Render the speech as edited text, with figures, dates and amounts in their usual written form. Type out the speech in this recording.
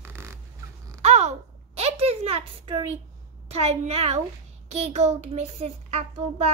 Oh, it is not story time now, giggled Mrs. Applebum.